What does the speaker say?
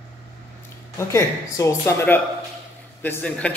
Okay, so we'll sum it up. This is in